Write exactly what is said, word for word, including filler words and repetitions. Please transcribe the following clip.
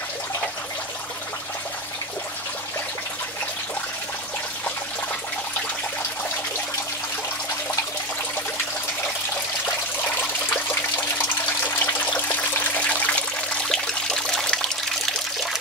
(no speech)